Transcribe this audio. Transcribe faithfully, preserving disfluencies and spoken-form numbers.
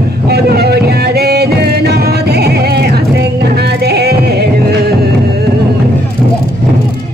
踊りゃで布で汗が出る。